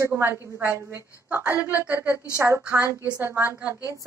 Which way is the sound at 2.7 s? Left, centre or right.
Right.